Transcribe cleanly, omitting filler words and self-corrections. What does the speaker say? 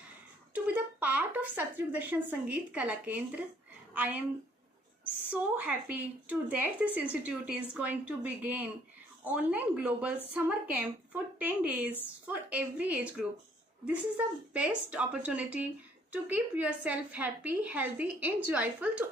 To be the part of Satyug Darshan Sangeet Kala Kendra, I am so happy to that this institute is going to begin online global summer camp for 10 days for every age group. This is the best opportunity to keep yourself happy, healthy and joyful to